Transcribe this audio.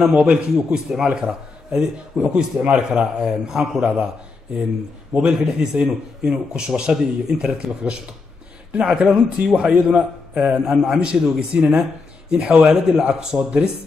Mobilkii uu ku isticmaali karaa, wuxuu ku isticmaali karaa, maxaan ku dhahdaa, mobilka dhexdiisa inuu ku shubashadii iyo internetkiiba kaga shubto. Dhinaca kale, runtii waxaa iyaduna aan macaamiisheeda ogeysiinaynaa in xawaaladii lacag kusoo diris.